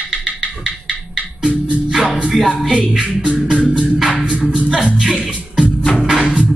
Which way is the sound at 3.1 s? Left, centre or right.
Right.